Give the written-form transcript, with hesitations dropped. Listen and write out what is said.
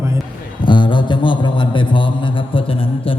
เราจะมอบรางวัลไปพร้อมนะครับ เพราะฉะนั้นเจ้า